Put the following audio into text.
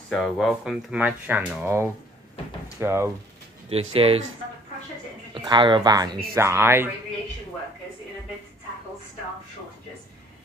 So welcome to my channel. So this is a caravan inside. Aviation workers in a bid to tackle staff shortages.